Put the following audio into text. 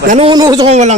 Nanunuso kong walang.